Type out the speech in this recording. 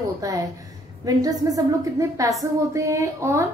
होता है। विंटर्स में सब लोग कितने पैसिव होते हैं और।